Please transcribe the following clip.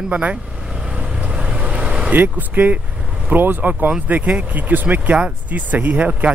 बनाएं, एक उसके प्रोज और कॉन्स देखें कि उसमें क्या चीज़ सही है और क्या।